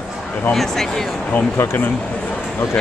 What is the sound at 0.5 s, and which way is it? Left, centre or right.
Speech, centre.